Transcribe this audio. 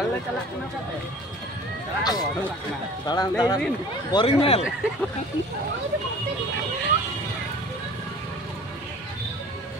ᱪᱟᱞᱟᱜ ᱠᱟᱱᱟ ᱚᱠᱟᱛᱮ? ᱫᱟᱬᱟᱱ, ᱫᱟᱬᱟᱱ᱾ ᱵᱳᱨᱤᱝ ᱧᱮᱞ᱾